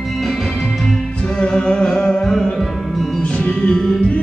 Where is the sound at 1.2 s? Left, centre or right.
Centre.